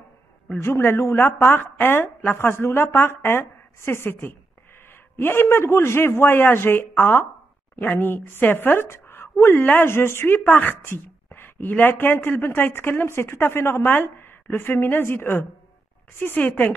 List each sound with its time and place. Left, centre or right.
0.5 s a woman's voice: left